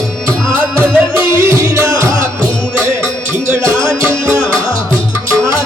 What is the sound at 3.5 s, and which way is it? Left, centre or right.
Music, right.